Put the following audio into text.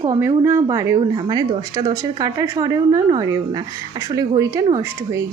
কমেও না বাড়েও না, মানে 10টা 10-এর কাঁটা সরেও না নড়েও না। আসলে ঘড়িটা নষ্ট হয়ে।